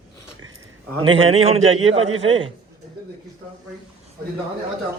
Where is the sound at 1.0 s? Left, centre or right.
Centre.